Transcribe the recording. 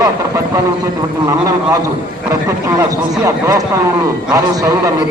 అక్కడ పరిపాలించేటువంటి నందన్ రాజు ప్రత్యక్షంగా చూసి ఆ దేవస్థానాన్ని వారే స్వయంగా.